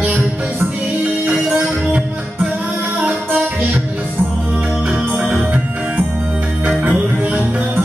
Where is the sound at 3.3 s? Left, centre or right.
Right.